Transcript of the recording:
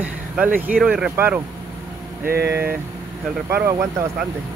Darle giro y reparo. El reparo aguanta bastante.